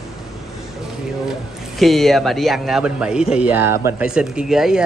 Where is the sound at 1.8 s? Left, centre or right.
Centre.